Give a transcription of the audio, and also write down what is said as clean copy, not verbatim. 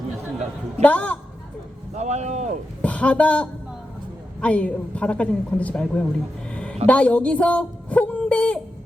나 나와요. 바다, 아니 바다까지는 건드지 말고요 우리. 나 여기서 홍대.